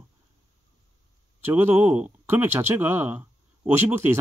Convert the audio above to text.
적어도 금액 자체가 50억대 이상.